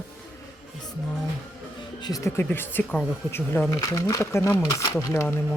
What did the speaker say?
Не знаю. Щось таке більш цікаве хочу глянути. Ну, таке намисто глянемо.